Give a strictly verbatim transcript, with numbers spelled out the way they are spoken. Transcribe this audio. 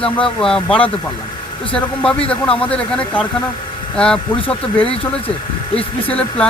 আমরা আহ, বাড়াতে পারলাম। তো সেরকমভাবেই দেখুন, আমাদের এখানে কারখানার আহ, পরিসর তো বেড়েই চলেছে। এইচপিসিএলের প্ল্যান।